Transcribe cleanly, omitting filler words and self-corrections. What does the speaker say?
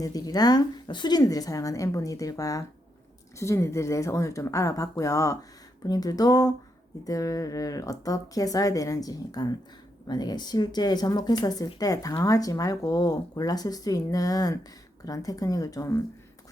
Needle이랑 수직 needle을 사용하는 Embo needle과 수직 needle에 대해서 오늘 좀 알아봤고요. 본인들도 needle을 어떻게 써야 되는지, 그러니까 만약에 실제 접목했었을 때 당황하지 말고 골라 쓸 수 있는 그런 테크닉을 좀.